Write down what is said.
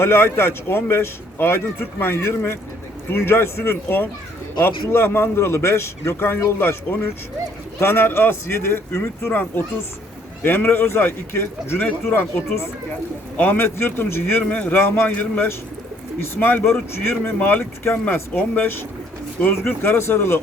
Ali Aytaç 15, Aydın Türkmen 20, Tuncay Sülün 10, Abdullah Mandıralı 5, Gökhan Yoldaş 13, Taner As 7, Ümit Turan 30, Emre Özay 2, Cüneyt Turan 30, Ahmet Yırtımcı 20, Rahman 25, İsmail Barutçu 20, Malik Tükenmez 15, Özgür Karasarılı.